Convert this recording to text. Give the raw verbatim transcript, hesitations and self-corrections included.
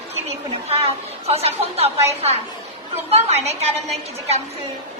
ที่มีคุณภาพของสังคมต่อไปค่ะ กลุ่มเป้าหมายในการดำเนินกิจกรรมคือ